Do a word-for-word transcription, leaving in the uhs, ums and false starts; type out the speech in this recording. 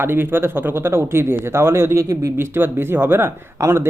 ভারী বৃষ্টিপাতের সতর্কতাটা উঠিয়ে দিয়েছে। তাহলে ওদিকে কি বৃষ্টিপাত বেশি হবে না? আমরা।